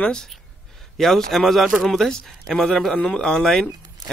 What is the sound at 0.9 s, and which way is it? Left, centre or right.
Speech, centre.